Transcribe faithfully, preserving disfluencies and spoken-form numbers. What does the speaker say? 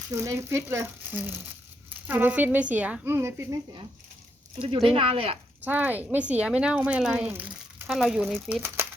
อยู่ในฟิตเลย อืมอยู่ในฟิตไม่เสีย อืมในฟิตไม่เสีย มันจะอยู่ได้นานเลยอ่ะ ใช่ไม่เสียไม่เน่าไม่อะไร อืม ถ้าเราอยู่ในฟิต